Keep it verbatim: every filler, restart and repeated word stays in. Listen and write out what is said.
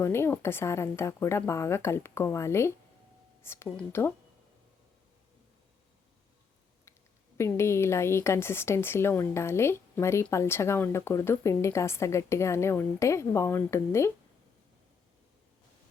ఒక్కసారి అంతా కూడా బాగా కలుపుకోవాలి స్పూన్తో. పిండి ఇలా ఈ కన్సిస్టెన్సీలో ఉండాలి, మరీ పల్చగా ఉండకూడదు. పిండి కాస్త గట్టిగానే ఉంటే బాగుంటుంది.